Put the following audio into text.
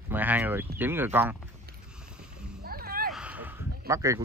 12 người, 9 người con. Bắt cây.